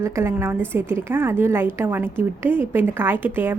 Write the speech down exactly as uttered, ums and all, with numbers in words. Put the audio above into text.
உருளைக்கிழங்கு நான் வந்து சேர்த்திருக்கேன். அதையும் லைட்டாக வணக்கி விட்டு இப்போ இந்த காய்க்கு தேவை.